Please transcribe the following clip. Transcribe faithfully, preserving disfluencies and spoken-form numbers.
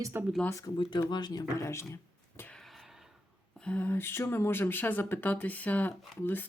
Міста, будь ласка, будьте уважні, обережні. Е, Що ми можемо ще запитатися в.